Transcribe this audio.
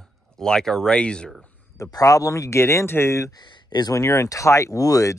like a razor. The problem you get into is when you're in tight woods.